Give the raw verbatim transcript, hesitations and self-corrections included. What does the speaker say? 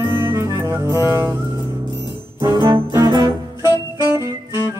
(no speech)